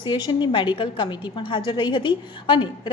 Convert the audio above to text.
એસોસિએશનની medical committee પણ હાજર રહી હતી અને.